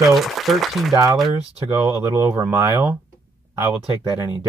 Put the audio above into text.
So $13 to go a little over a mile, I will take that any day.